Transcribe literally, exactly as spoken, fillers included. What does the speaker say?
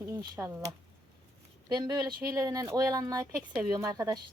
İnşallah. Ben böyle şeylerle oyalanmayı pek seviyorum arkadaşlar.